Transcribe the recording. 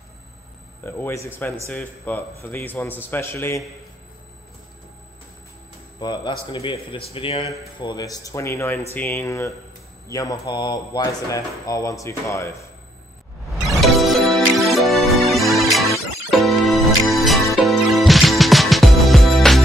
They're always expensive, but for these ones especially. But that's going to be it for this video, for this 2019 Yamaha YZF R125.